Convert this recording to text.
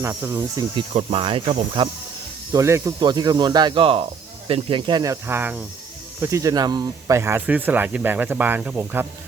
นับสนุนสิ่งผิดกฎหมายครับผมครับ ตัวเลขทุกตัวที่คำนวณได้ก็เป็นเพียงแค่แนวทาง เพื่อที่จะนำไปหาซื้อสลากกินแบ่งรัฐบาลครับผมครับ